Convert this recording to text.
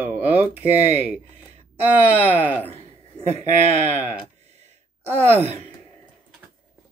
Okay.